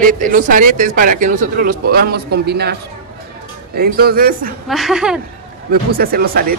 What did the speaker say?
Los aretes para que nosotros los podamos combinar. Entonces me puse a hacer los aretes.